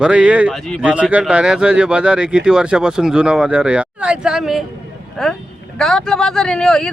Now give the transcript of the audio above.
बरं, हे जे चिकलठाण्याचं जे बाजार आहे, किती वर्षापासून जुना बाजार आहे? जायचं आम्ही हं? गावातला बाजार आहे ना ह्यो.